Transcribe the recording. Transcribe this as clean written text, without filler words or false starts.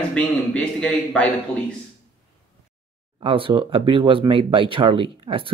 Is being investigated by the police. Also, a virus was made by Charlie, a